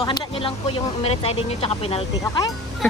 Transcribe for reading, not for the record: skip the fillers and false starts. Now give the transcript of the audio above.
Handa nyo lang po yung Emirates ID nyo tsaka penalty, okay?